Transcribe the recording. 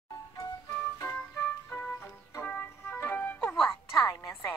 What time is it?